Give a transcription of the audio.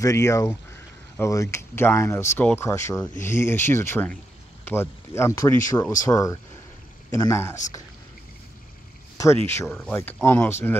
Video of a guy in a Skullcrusher. She's a tranny, but I'm pretty sure it was her in a mask. Pretty sure, like almost in